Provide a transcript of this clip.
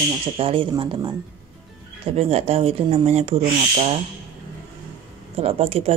Banyak sekali teman-teman. Tapi nggak tahu itu namanya burung apa. Kalau pagi-pagi.